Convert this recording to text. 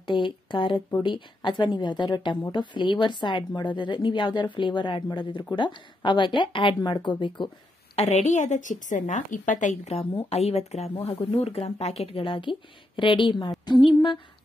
ಮತ್ತು ಖಾರದ ಪುಡಿ ಅಥವಾ ನೀವು ಯಾವ್ದಾದ್ರು tomato flavours add ಮಾಡೋದಾದ್ರೆ, ನೀವು ಯಾವ್ದಾದ್ರು ಫ್ಲೇವರ್ ಆ್ಯಡ್ ಮಾಡೋದಿದ್ರು ಕೂಡ ಆವಾಗಲೇ ಆ್ಯಡ್ ಮಾಡ್ಕೋಬೇಕು. ರೆಡಿಯಾದ ಚಿಪ್ಸನ್ನು 25 ಗ್ರಾಮು, 50 ಗ್ರಾಮು ಹಾಗೂ 100 ಗ್ರಾಮ್ ಪ್ಯಾಕೆಟ್ಗಳಾಗಿ ರೆಡಿ ಮಾಡಿ ನಿಮ್ಮ.